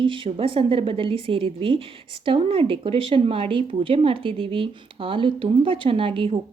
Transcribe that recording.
ಶುಭ ಸಂದರ್ಭದಲ್ಲಿ ಸೇರಿದ್ವಿ. ಸ್ಟವ್ನ ಡೆಕೋರೇಷನ್ ಮಾಡಿ ಪೂಜೆ ಮಾಡ್ತಿದ್ದೀವಿ. ಹಾಲು ತುಂಬ ಚೆನ್ನಾಗಿ.